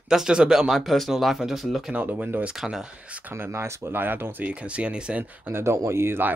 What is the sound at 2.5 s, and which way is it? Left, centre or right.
Speech, centre.